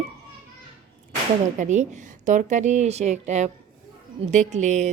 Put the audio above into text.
তরকারি সে একটা দেখলে।